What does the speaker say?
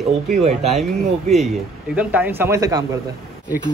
OP भाई, timing में OP है ये। एकदम टाइम समय से काम करता है। एक।